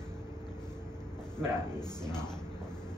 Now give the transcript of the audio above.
Bravissimo.